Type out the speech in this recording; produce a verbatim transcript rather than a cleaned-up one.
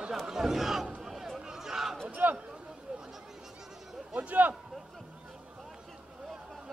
Hocam. Hocam.